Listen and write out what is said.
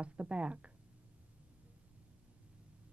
The back.